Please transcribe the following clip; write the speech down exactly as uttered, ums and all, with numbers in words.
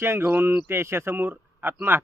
घेऊन त्याच्यासमोर आत्महत्या.